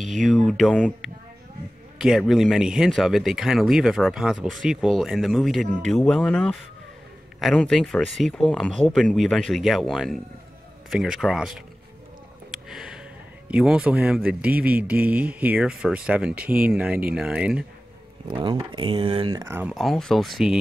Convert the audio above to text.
You don't get really many hints of it. They kind of leave it for a possible sequel, and the movie didn't do well enough, I don't think, for a sequel. I'm hoping we eventually get one. Fingers crossed. You also have the DVD here for $17.99. Well, and I'm also seeing